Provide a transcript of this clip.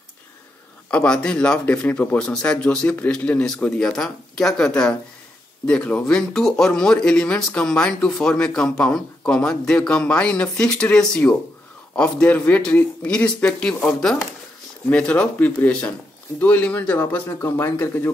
अब आते हैं law of definite proportion. शायद जोसेफ प्रेस्टले ने इसको दिया था। क्या कहता है देख लो, when two or more elements combine to form a compound comma they combine in a fixed ratio of their weight irrespective of the method of preparation. दो एलिमेंट जब आपस में कंबाइन करके जो